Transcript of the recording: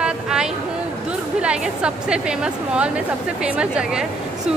आई हूँ दुर्ग भिलाई के सबसे फेमस मॉल में, सबसे फेमस जगह।